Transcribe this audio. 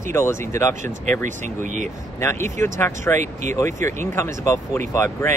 in deductions every single year. Now, if your tax rate or if your income is above 45 grand,